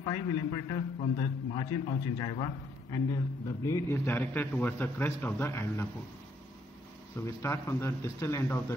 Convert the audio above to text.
5 mm from the margin of gingiva, and the blade is directed towards the crest of the alveolar bone. So we start from the distal end of the